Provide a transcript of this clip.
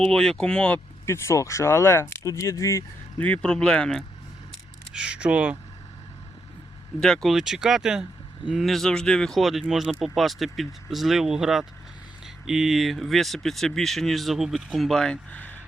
Було якомога підсохше. Але тут є дві проблеми, що деколи чекати не завжди виходить, можна попасти під зливу, град і висипеться більше, ніж загубить комбайн.